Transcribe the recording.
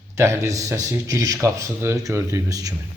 Dəhliz hissəsi, giriş qapısıdır gördüyünüz kimi.